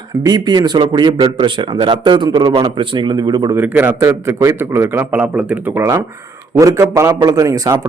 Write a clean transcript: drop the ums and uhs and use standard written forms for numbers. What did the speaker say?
BP என்று சொல்லக்கூடிய blood pressure, அந்த ரத்த அழுத்தம் தொடர்பான பிரச்சனைகளிலிருந்து விடுபடுவதற்கு, ரத்த அழுத்தத்தை குறைத்துக் கொள்வதற்கெல்லாம் பலாப்பழத்தை எடுத்துக்கொள்ளலாம். ஒரு கப் பலாப்பழத்தை நீங்கள் சாப்பிடும்.